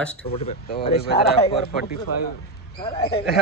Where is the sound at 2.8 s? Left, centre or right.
Centre.